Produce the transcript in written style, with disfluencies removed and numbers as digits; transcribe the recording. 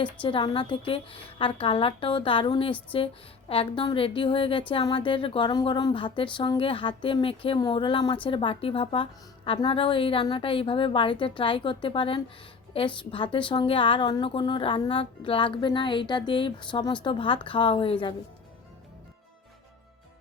এসছে রান্না থেকে, আর কালারটাও দারুণ এসছে। একদম রেডি হয়ে গেছে আমাদের গরম গরম ভাতের সঙ্গে হাতে মেখে মৌরলা মাছের বাটি ভাপা। আপনারাও এই রান্নাটা এইভাবে বাড়িতে ট্রাই করতে পারেন। এর ভাতের সঙ্গে আর অন্য কোনো রান্না লাগবে না, এইটা দিয়েই সমস্ত ভাত খাওয়া হয়ে যাবে।